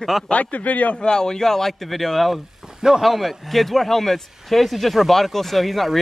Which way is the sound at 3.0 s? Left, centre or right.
Centre.